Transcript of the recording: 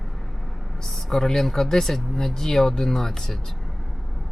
З Короленка 10, Надія 11.